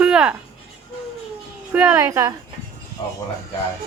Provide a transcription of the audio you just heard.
พื่ออะไรคะ ออกกำลังกาย